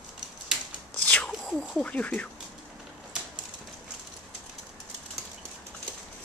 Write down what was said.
咻。